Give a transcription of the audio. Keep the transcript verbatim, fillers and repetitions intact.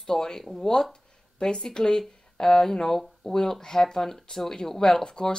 Story. What basically, uh, you know, will happen to you? Well, of course,